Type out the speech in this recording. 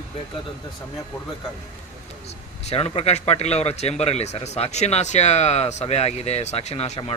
ಬೇಕಾದಂಥ ಸಮಯ ಕೊಡಬೇಕಾಗುತ್ತೆ. ಶರಣ್ ಪ್ರಕಾಶ್ ಪಾಟೀಲ್ ಅವರ ಚೇಂಬರಲ್ಲಿ ಸರ್, ಸಾಕ್ಷಿನಾಶ ಸಭೆ ಆಗಿದೆ, ಸಾಕ್ಷಿನಾಶ.